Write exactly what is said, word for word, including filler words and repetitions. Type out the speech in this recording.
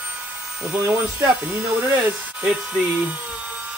There's only one step, and you know what it is. It's the